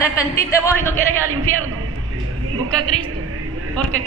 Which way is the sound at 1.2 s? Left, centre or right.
Right.